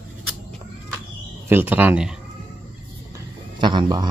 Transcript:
Filteran ya. Kita akan bahas.